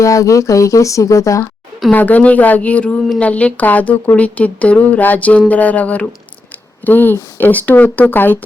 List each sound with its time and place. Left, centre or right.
0.0 s speech: left
1.9 s speech: left